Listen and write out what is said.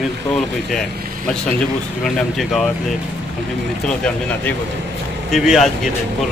सर्व लोक इथे आहे. माझे संजय भाऊ श्रीखंडे आमचे गावातले आमचे मित्र होते, आमचे नातेवाईक होते, ते बी आज गेले.